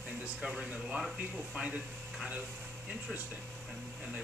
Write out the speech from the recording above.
And discovering that a lot of people find it kind of interesting and they